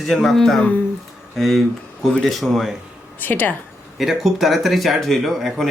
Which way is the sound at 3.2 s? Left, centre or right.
Left.